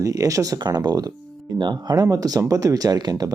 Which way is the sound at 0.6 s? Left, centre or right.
Right.